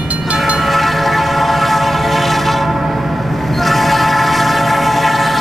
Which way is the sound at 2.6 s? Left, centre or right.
Centre.